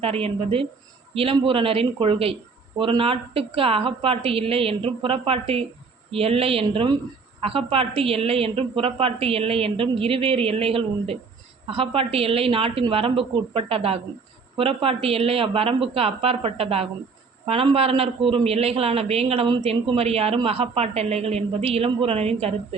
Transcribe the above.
என்பது இளம்பூரணரின் கொள்கை. ஒரு நாட்டுக்கு அகப்பாட்டு எல்லை என்றும் புறப்பாட்டு எல்லை என்றும் இருவேறு எல்லைகள் உண்டு. அகப்பாட்டு எல்லை நாட்டின் வரம்புக்கு உட்பட்டதாகும். புறப்பாட்டு எல்லை அவ்வரம்புக்கு அப்பாற்பட்டதாகும். பனம்பாரணர் கூறும் எல்லைகளான வேங்கடமும் தென்குமரியாறும் அகப்பாட்டெல்லைகள் என்பது இளம்பூரணரின் கருத்து.